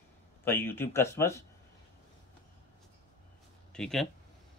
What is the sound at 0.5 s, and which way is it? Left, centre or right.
Speech, centre.